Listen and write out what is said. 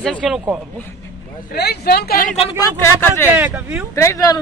Anos que eu não como. 3 anos que eu não como panqueca, gente. Viu? 3 anos.